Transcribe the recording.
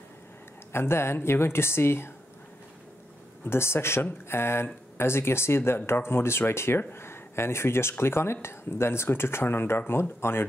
And then you're going to see this section, and as you can see, the dark mode is right here. And if you just click on it, then it's going to turn on dark mode on your